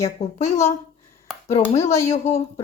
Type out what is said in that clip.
Я купила, промила його.